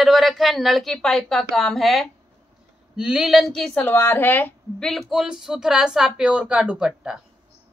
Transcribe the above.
Work है, नल की pipe का काम है, लीलन की सलवार है, बिल्कुल सुथरा सा प्योर का दुपट्टा।